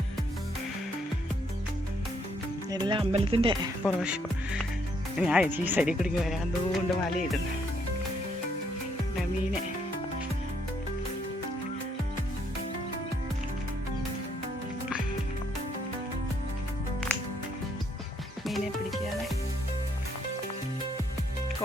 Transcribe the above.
എല്ലാം അമ്പലത്തിന്റെ പുറവശം. ഞാൻ ഈ സൈഡിൽ കൂടി വരാൻ അതുകൊണ്ട് വലയിടുന്നു. മീനെ പിടിക്കാതെ.